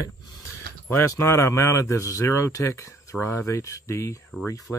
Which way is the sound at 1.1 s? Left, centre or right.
Left.